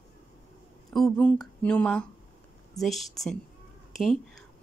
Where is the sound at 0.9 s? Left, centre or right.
Centre.